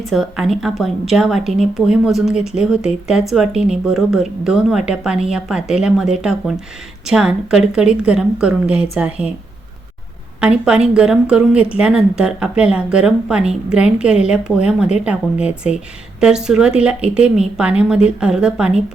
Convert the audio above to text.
आणि आपण ज्या वाटीने पोहे मोजून घेतले होते त्याच वाटीने बरोबर 2 वाट्या पाणी या पातेल्यामध्ये टाकून छान कडकडीत गरम करून घ्यायचं आहे. आणि पाणी गरम करून घेतल्यानंतर आपल्याला गरम पाणी ग्राइंड केलेल्या पोह्यामध्ये टाकून घ्यायचे. तर सुरुवातीला इथे मी पाण्यामधील अर्ध पाणी